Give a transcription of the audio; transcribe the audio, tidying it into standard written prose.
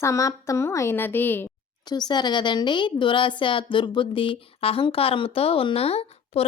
సమాప్తము అయినది. చూశారు కదండి, దురాశ, దుర్బుద్ధి, అహంకారంతో ఉన్న.